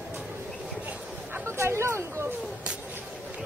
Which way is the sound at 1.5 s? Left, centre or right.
Right.